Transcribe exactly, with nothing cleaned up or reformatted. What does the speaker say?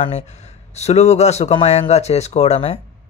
సులువుగా సుఖమయంగా చేసుకోవడమే.